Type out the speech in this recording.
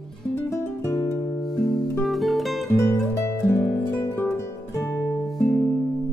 (no speech)